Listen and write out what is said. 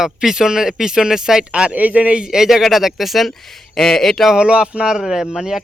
পিছনের সাইড। আর এই যে এই জায়গাটা দেখতেছেন, এটা হলো আপনার মানে।